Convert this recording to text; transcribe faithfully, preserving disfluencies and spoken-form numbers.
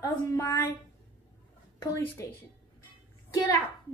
Of my police station. Get out.